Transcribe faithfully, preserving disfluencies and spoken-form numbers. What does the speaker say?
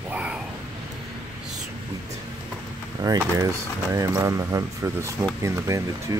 Wow. Sweet. Alright guys, I am on the hunt for the Smokey and the Bandit two.